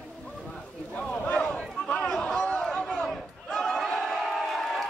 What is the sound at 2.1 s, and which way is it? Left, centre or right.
Crowd, centre.